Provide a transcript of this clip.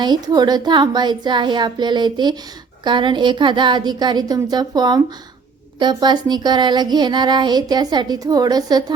नाही, थोडं थांबायचं आहे आपल्याला इथे, कारण एखादा अधिकारी तुमचा फॉर्म तपासणी करायला घेणार आहे, त्यासाठी थोडंसं.